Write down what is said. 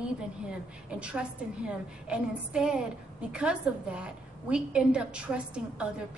In him and trust in him. And instead, because of that, we end up trusting other